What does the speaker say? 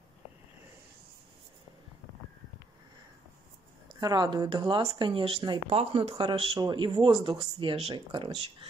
Радуют глаз, конечно, и пахнут хорошо, и воздух свежий, короче.